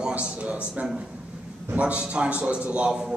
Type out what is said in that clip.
Want to spend much time so as to allow for